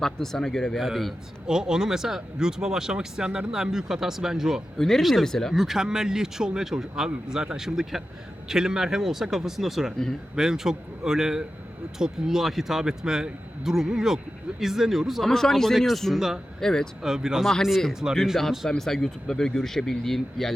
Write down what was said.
Baktın sana göre veya değil. Onu mesela YouTube'a başlamak isteyenlerin en büyük hatası bence o. İşte Önerin ne mesela? Mükemmelliyetçi olmaya çalışıyor. Abi zaten şimdi kelim merhem olsa kafasında sürer. Benim çok öyle topluluğa hitap etme durumum yok. İzleniyoruz ama Ama şu an abone izleniyorsun. kısmında Evet. biraz Ama hani dün de sıkıntılar yaşıyoruz. hatta mesela YouTube'da böyle görüşebildiğin yerler.